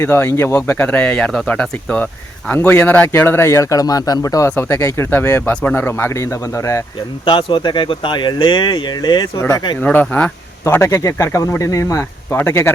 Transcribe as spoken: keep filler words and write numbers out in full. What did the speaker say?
ಇದು ಹಿಂಗೆ ಹೋಗ್ಬೇಕಾದ್ರೆ ಯಾರ್ದೋ ತೋಟ ಸಿಕ್ತು. ಹಂಗೂ ಏನಾರ ಕೇಳಿದ್ರೆ ಹೇಳ್ಕಳಮ್ಮ ಅಂತ ಅಂದ್ಬಿಟ್ಟು ಸೌತೆಕಾಯಿ ಕೀಳ್ತವೆ. ಬಸವಣ್ಣರು ಮಾಗಡಿಯಿಂದ ಬಂದವ್ರೆ. ಎಂತ ಸೌತೆಕಾಯಿ ಗೊತ್ತಾ? ಎಳೆ ಎಳೆ ಸೌತೆಕಾಯಿ. ನೋಡು ನೋಡು, ಹಾ, ತೋಟಕ್ಕೆ ಕರ್ಕೊಂಡ್ಬಂದ್ಬಿಟ್ಟಿನಿ ನಿಮ್ಮ ತೋಟಕ್ಕೆ.